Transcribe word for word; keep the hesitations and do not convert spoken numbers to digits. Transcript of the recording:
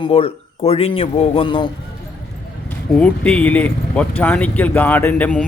കൊഴിഞ്ഞു പോകുന്നു. ഊട്ടിയിലെ ബൊട്ടാണിക്കൽ ഗാർഡന്റെ.